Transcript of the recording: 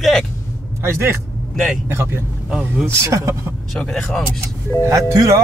Kijk. Hij is dicht. Nee. Nee, grapje. Oh, hoe? Zo, ik heb echt angst. Het pure.